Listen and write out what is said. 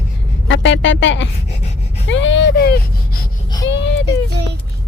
อ่ะแปะแปะแปะเอ๊ะเอ๊ะ